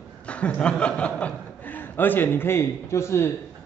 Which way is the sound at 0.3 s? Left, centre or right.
Centre.